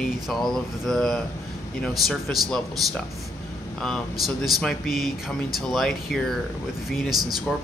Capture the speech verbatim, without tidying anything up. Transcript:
All of the, you know, surface level stuff. Um, so this might be coming to light here with Venus and Scorpio.